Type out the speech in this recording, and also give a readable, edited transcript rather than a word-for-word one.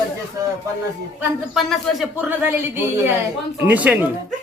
50 वर्ष पूर्ण झालेली ती आहे. निशाणी.